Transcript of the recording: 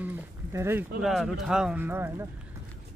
धेरै कुराहरू थाहा हुन्न, होइन।